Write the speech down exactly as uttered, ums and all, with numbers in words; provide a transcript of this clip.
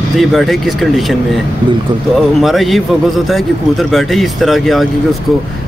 तो ये बैठे किस कंडीशन में है। बिल्कुल। तो हमारा यही फोकस होता है कि कबूतर बैठे ही इस तरह के आगे कि उसको।